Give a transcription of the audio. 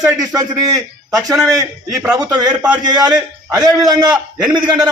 Dispensary తక్షణమే ఈ ప్రభుత్వం ఏర్పాటు చేయాలి. అదేవిధంగా 8 గంటల.